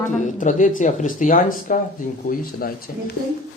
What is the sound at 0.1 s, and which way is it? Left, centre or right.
Speech, left.